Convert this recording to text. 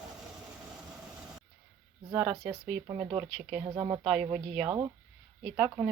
Зараз я свої помідорчики замотаю в одіяло, і так вони.